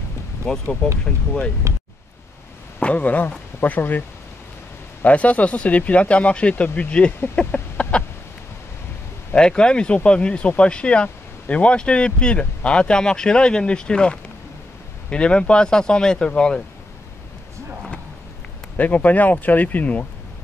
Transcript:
Bon, on se reprend prochaine trouvaille. Ouais, voilà, faut pas changer. Ah, ça, de toute façon, c'est des piles Intermarché, top budget. Eh, quand même, ils sont pas venus, ils sont pas chiés, hein. Ils vont acheter les piles à Intermarché là, ils viennent les jeter là. Il est même pas à 500 mètres, le bordel. Eh, compagnie, on retire les piles, nous. Hein.